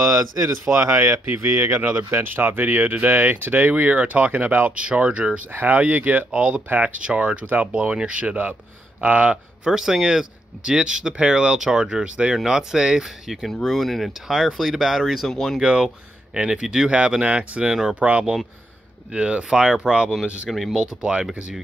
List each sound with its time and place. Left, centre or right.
0.0 s speech: right
4.7 s speech: right
7.4 s speech: right
7.7 s speech: centre
9.7 s speech: centre
13.5 s speech: centre
15.2 s speech: centre
15.6 s speech: centre
20.4 s speech: centre
21.0 s speech: right